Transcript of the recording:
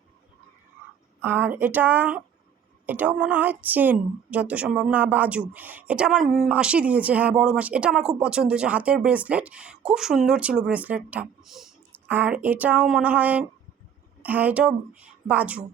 আর এটাও মনে হয় চেন যত সম্ভব, না বাজু। এটা আমার মাসি দিয়েছে, হ্যাঁ বড় মাসি। এটা আমার খুব পছন্দ হয়েছে, হাতের ব্রেসলেট, খুব সুন্দর ছিল ব্রেসলেটটা। আর এটাও মনে হয়, হ্যাঁ এটাও বাজু।